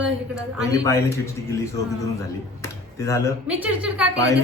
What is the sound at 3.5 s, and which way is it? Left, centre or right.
Speech, centre.